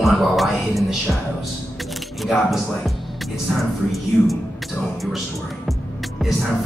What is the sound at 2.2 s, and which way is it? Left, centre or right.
Speech, centre.